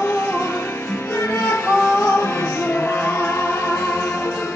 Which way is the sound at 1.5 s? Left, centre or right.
Left.